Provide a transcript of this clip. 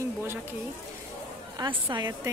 Bojo aqui. A saia tem.